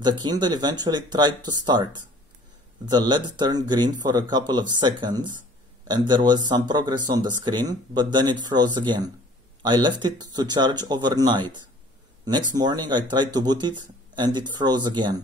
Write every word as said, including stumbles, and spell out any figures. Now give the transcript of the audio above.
The Kindle eventually tried to start. The L E D turned green for a couple of seconds, and there was some progress on the screen, but then it froze again. I left it to charge overnight. Next morning I tried to boot it, and it froze again.